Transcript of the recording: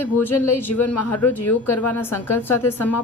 ભોજન લઈ જીવનમાં હરરોજ યોગ કરવાના સંકલ્પ સાથે સમાપન.